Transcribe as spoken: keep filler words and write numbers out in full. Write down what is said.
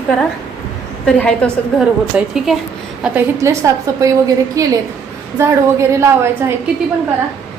करा तरी आहे तसंच घर होत आहे. ठीक आहे, आता इथले साफसफाई वगैरे केलेत, झाडू वगैरे लावायचं आहे. किती पण करा.